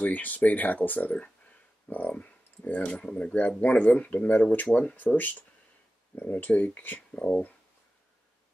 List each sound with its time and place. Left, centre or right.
0.0 s speech: centre